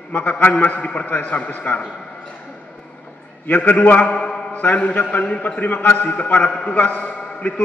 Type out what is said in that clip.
Maka kami masih dipercaya sampai sekarang. Yang kedua, saya mengucapkan limpah terima kasih kepada petugas.